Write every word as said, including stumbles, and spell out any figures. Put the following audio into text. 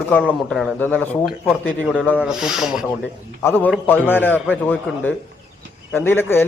കൊടുക്കാനുള്ള മുട്ടനാണ് ഇത്. നല്ല സൂപ്പർ തീറ്റയും കൂടിയുള്ള നല്ല സൂപ്പർ മുട്ടൻ കുട്ടി. അത് വെറും പതിനാലായിരം റുപ്യ ചോദിക്കുന്നുണ്ട്. എന്തെങ്കിലുമൊക്കെ.